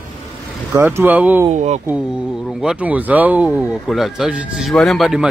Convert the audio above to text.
Wakati wavo wakurongoa trongo zao, wakolatsa, tsidjipvane mba de.